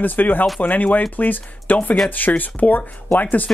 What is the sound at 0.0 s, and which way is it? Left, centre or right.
Speech, left.